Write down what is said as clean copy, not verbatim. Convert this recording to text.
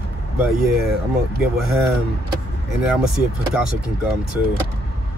But yeah, I'm gonna get with him, and then I'm gonna see if Picasso can come too.